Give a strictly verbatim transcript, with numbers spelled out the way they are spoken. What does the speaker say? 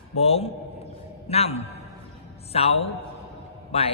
Bốn, năm, sáu, bảy.